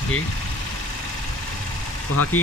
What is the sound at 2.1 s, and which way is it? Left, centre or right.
Speech, left.